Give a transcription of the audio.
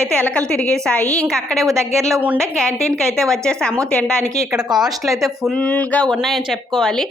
అయితే ఎలకలు తిరిగేశాయి. ఇంకా అక్కడే దగ్గరలో ఉండే క్యాంటీన్కి అయితే వచ్చేసాము తినడానికి. ఇక్కడ కాస్ట్లు అయితే ఫుల్గా ఉన్నాయని చెప్పుకోవాలి.